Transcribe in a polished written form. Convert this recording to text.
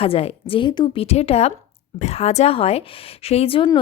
যায়। যেহেতু পিঠেটা ভাজা হয় সেই জন্য।